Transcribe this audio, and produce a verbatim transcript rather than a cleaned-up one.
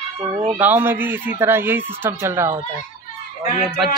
तो वो गांव में भी इसी तरह यही सिस्टम चल रहा होता है। और ये बच्चे।